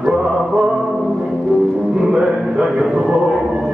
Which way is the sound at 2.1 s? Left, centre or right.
Centre.